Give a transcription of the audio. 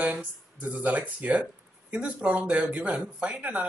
Friends, this is Alex here. In this problem they have given find an